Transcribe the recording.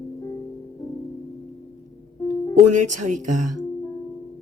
오늘 저희가